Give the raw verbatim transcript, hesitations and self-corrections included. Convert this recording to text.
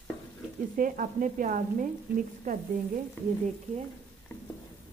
इसे अपने प्याज में मिक्स कर देंगे। ये देखिए।